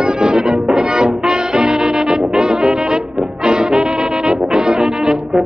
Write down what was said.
(no speech)